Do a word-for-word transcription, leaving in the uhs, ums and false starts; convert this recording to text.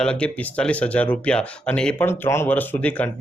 ચાલકે પિસ્તાલીસ હજાર રૂપિયા અને એ પણ ત્રણ વર્ષ સુધી.